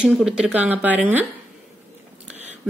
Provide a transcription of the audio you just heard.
கொடுத்துருக்காங்க பாருங்க.